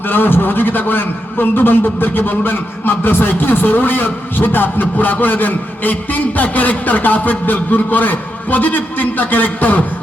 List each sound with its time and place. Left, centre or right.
0.1 s a man's voice: left